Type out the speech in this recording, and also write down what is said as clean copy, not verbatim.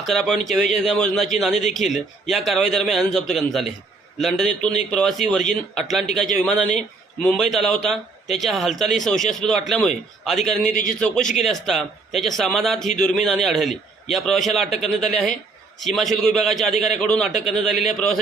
11.44 gram वजनाची नाणी देखील या कारवाई दरम्यान जप्त करण्यात आली आहेत. लंडन येथून एक प्रवासी व्हर्जिन अटलांटिकाच्या विमानाने मुंबईत आला होता. त्याच्या हालचाली संशयास्पद वाटल्यामुळे अधिकाऱ्यांनी त्याची चौकशी केली असता त्याच्या सामानात ही दुर्मिळ नाणी आढळली. या प्रवाशाला अटक करण्यात आली आहे. सीमाशुल्क विभागाच्या अधिकाऱ्याकडून अटक करण्यात आलेल्या प्रवासाची.